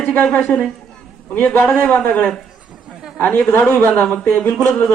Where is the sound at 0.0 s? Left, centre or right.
Left.